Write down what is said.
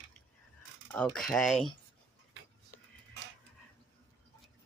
Okay.